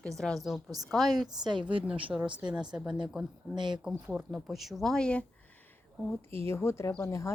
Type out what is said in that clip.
Зразу опускаються, і видно, що рослина себе некомфортно почуває. От, і його треба негайно.